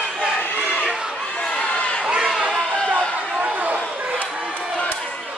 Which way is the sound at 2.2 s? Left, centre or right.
Centre.